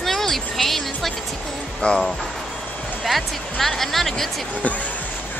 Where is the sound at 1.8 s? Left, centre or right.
Left.